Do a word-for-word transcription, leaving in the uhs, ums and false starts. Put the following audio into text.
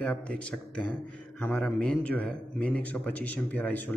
आप देख सकते हैं हमारा मेन जो है, मेन एक सौ पच्चीस एम्पियर आइसोलेटर।